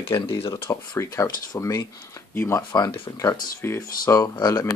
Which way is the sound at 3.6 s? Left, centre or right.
Left.